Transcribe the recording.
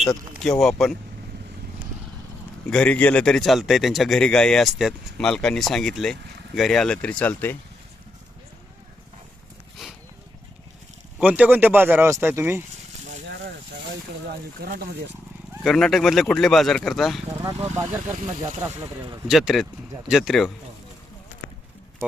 तर केव्हा आपण घरी गेलं तरी चालतंय, त्यांच्या घरी गायी असतात, मालकांनी सांगितले घरी आलं तरी चालतंय. कोणत्या कोणत्या बाजारावर असताय तुम्ही? बाजार सगळा इकडं कर्नाटकमध्ये असतो. कर्नाटकमधले कुठले बाजार करता? कर्नाटक बाजार करत ना, यात्रा असला तर एवढं. जत्रेत, जत्रेवर.